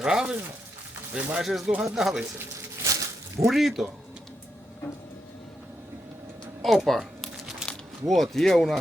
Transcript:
Правильно, ви майже здогадалися. Буріто. Опа! Вот, є у нас.